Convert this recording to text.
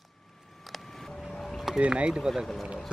இது நைட்டு பார்த்தா கலர்.